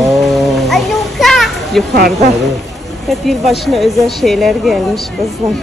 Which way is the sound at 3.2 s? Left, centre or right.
Centre.